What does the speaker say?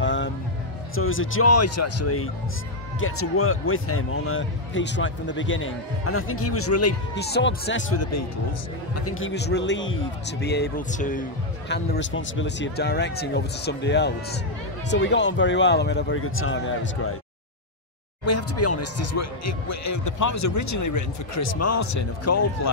So it was a joy to actually get to work with him on a piece right from the beginning. And I think he was relieved. He's so obsessed with the Beatles. I think he was relieved to be able to hand the responsibility of directing over to somebody else. So we got on very well and we had a very good time. Yeah, it was great. We have to be honest, the part was originally written for Chris Martin of Coldplay.